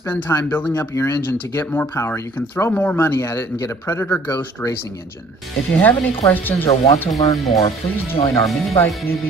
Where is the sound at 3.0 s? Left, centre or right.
Left.